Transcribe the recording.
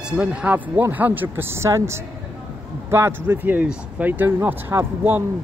Have 100% bad reviews. They do not have one